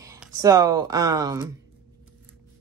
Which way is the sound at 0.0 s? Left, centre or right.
Centre.